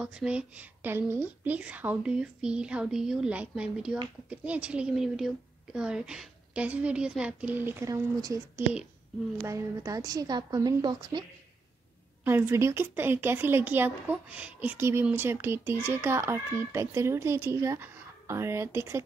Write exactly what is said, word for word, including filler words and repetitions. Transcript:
Box में tell me please how do you feel, how do you like my video, आपको कितनी अच्छी लगी मेरी वीडियो और कैसी वीडियोस मैं आपके लिए लेकर आऊँ, मुझे इसके बारे में बता दीजिएगा आप कमेंट बॉक्स में। और वीडियो किस कैसी लगी आपको इसकी भी मुझे अपडेट दीजिएगा और फीडबैक ज़रूर दीजिएगा। और देख सकते।